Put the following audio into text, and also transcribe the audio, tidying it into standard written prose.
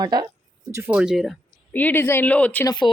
కొంచెం ఫోల్డ్ చేయరా. ఈ డిజైన్లో వచ్చిన ఫోర్.